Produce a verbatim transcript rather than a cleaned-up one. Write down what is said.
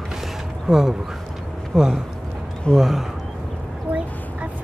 Whoa, whoa, whoa. Wait, I